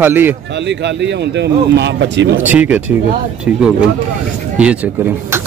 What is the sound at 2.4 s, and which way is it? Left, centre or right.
Speech, centre.